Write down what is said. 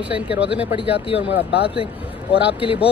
हुसैन के रोज़े में पढ़ी जाती है और मौला अब्बास से। और आपके लिए बहुत।